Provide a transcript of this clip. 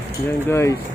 Yan guys.